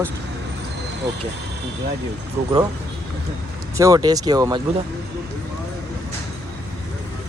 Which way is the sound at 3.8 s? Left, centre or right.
Centre.